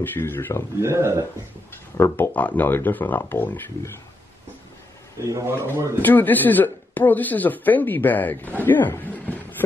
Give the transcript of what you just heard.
Shoes or something. Yeah. Or no, they're definitely not bowling shoes. Hey, you know what? I'm wearing Dude, this is a Fendi bag. Yeah.